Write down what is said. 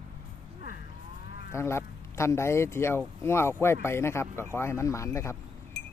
ทางรับท่านใดที่เอางัวเอาควายไปนะครับ ก็ขอให้มันหมานนะครับ